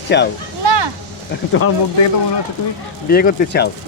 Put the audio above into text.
চাও? না। তোমার মুখ দেখে তো মনে হচ্ছে তুমি বিয়ে করতে চাও।